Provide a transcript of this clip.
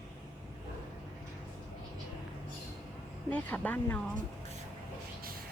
เนี่ยค่ะบ้านน้อง